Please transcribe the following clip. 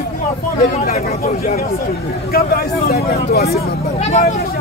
Depi m bay katon jòn pou tout moun. Sa katon a se m ap bay.